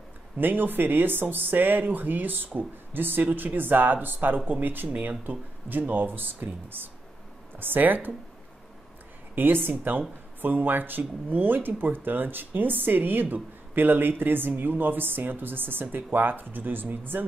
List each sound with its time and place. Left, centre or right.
0.4 s speech: right
9.3 s speech: right